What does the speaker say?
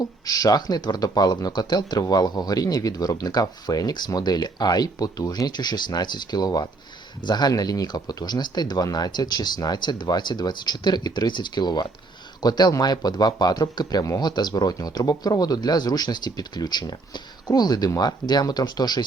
Шахтний твердопаливний котел тривалого горіння від виробника Phoenix моделі I потужністю 16 кВт. Загальна лінійка потужностей 12, 16, 20, 24 і 30 кВт. Котел має по два патрубки прямого та зворотнього трубопроводу для зручності підключення. Круглий димар діаметром 160